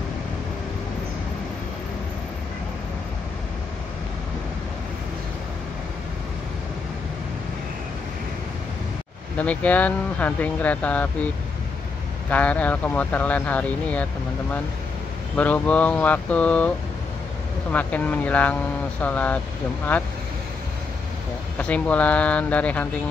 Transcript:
Demikian hunting kereta api KRL Commuter Line hari ini ya teman-teman. Berhubung waktu semakin menjelang sholat Jumat, ya, kesimpulan dari hunting